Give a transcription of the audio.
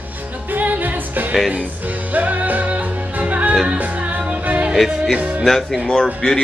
And it's nothing more beautiful.